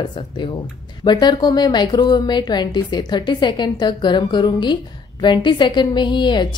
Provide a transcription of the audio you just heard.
कर सकते हो। बटर को मैं माइक्रोवेव में 20 से 30 सेकेंड तक गर्म करूंगी। 20 सेकेंड में ही ये अच्छे